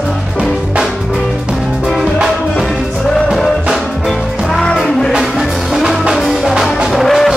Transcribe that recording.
Love with your touch, try to make it through the night.